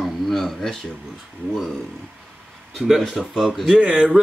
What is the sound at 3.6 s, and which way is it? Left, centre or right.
Speech, right.